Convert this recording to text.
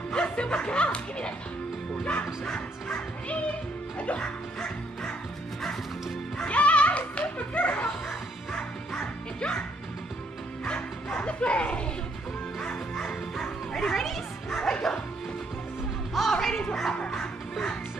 The super girl. Give me that. 45 seconds. Ready? Let go. Yes, super girl. And jump. This way. Ready, ready? Let go. Oh, right into a puffer. 30 seconds.